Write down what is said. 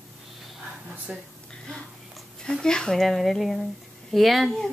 No sé. Mira, mira, Lian. Ian.